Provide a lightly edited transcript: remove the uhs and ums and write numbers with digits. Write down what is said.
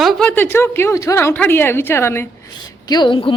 તો છો કેવું છોરા ઉઠાડી આવ્યા બિચારાને, કેવો ઊંઘ.